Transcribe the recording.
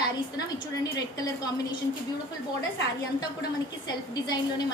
శారీ ఇస్తున్నాం. ఇది చూడండి, red colour combination కి బ్యూటిఫుల్ బార్డర్. శారీ అంతా కూడా మనకి సెల్ఫ్ డిజైన్ లోనే.